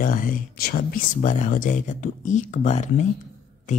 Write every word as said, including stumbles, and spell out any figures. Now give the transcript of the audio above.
है छब्बीस बड़ा हो जाएगा, तो एक बार में।